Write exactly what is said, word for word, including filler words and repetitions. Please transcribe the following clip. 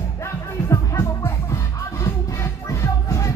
That means I'm hella wet. I do this with no sweat.